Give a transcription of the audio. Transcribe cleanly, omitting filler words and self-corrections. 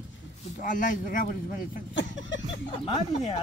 الله دې راولي زمري. ما دي.